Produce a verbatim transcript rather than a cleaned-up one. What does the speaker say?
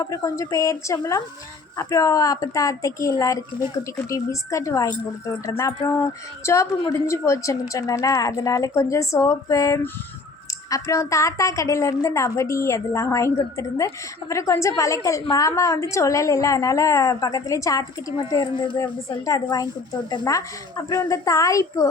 அப்புறம் கொஞ்சம் பேரிச்சம்பழம், அப்புறம் அப்பத்தா அத்தைக்கு எல்லாருக்குமே குட்டி குட்டி பிஸ்கட் வாங்கி கொடுத்து விட்ருந்தேன். அப்புறம் சோப்பு முடிஞ்சு போச்சுன்னு சொன்னேன்னா, அதனால கொஞ்சம் சோப்பு, அப்புறம் தாத்தா கடையிலேருந்து நபடி அதெல்லாம் வாங்கி கொடுத்துருந்தேன். அப்புறம் கொஞ்சம் பழக்கல், மாமா வந்து சொல்லலை, அதனால் பக்கத்துலேயே சாத்துக்குட்டி மட்டும் இருந்தது அப்படின்னு சொல்லிட்டு அது வாங்கி கொடுத்து விட்டுருந்தான். அப்புறம் இந்த தாளிப்பு.